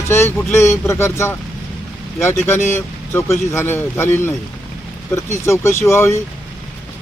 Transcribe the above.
त्याच्याही कुठल्याही प्रकारचा या ठिकाणी चौकशी झालेली नाही, तर ती चौकशी व्हावी.